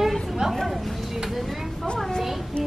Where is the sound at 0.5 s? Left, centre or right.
Centre.